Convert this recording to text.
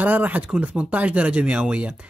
الحرارة راح تكون 18 درجة مئوية.